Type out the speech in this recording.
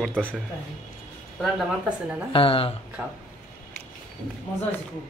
করতেছে। রান্না মানতাছে না না? হ্যাঁ। খাও, মজা হয়েছে খুব।